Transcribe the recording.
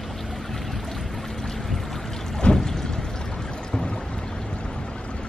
(no speech)